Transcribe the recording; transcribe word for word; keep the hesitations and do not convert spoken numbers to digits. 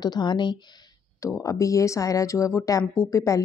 तो था नहीं। तो अभी ये सायरा जो है वो टेम्पू पे पहले।